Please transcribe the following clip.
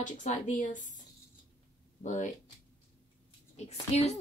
Projects like this, but excuse